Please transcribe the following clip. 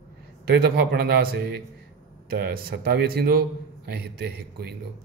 ٽي دفعا پڙهنداسي ته 27 ٿيندو ۽ هتي هڪ ايندو.